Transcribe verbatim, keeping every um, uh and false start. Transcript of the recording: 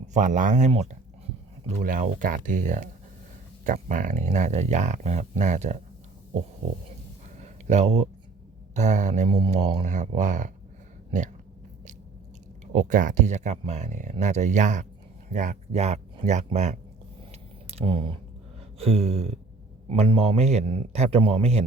ฝาดล้างให้หมด ดูแล้วโอกาสที่จะ กลับมานี่น่าจะยากนะครับ น่าจะโอ้โห แล้ว ถ้าในมุมมองนะครับว่า เนี่ย โอกาสที่จะกลับมาเนี่ยน่าจะยากยากยากยากมาก อืม คือ มันมองไม่เห็นแทบจะมองไม่เห็น